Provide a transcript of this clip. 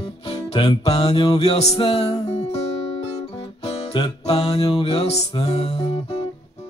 Tę panią wiosnę, tę panią wiosnę.